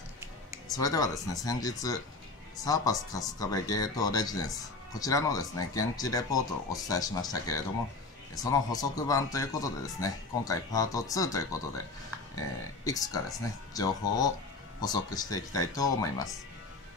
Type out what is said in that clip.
それではですね、先日サーパス春日部ゲートレジデンス、こちらのですね、現地レポートをお伝えしましたけれども、その補足版ということでですね、今回パート2ということで、いくつかですね、情報を補足していきたいと思います。